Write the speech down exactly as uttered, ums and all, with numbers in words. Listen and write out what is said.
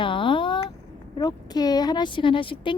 이렇게 하나씩 하나씩.